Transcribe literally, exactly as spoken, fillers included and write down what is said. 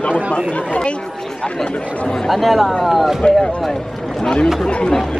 Anela, pehea ʻoe? Not even for.